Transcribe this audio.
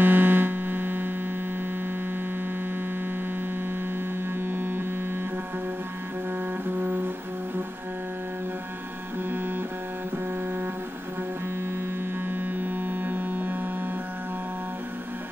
(no speech)